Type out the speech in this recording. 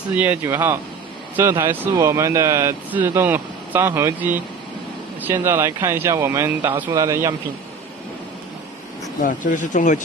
4月9号，这台是我们的自动粘合机。现在来看一下我们打出来的样品。那这个是综合。